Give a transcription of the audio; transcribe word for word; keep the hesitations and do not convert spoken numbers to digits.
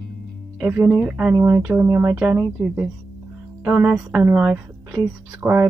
If you're new and you want to join me on my journey through this illness and life, please subscribe.